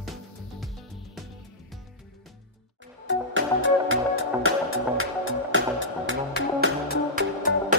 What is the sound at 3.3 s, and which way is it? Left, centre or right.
Music, right.